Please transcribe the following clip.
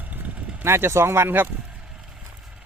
น่าจะ2 วันครับ